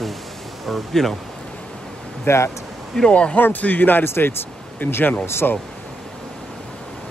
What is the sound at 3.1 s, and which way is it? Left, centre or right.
Speech, left.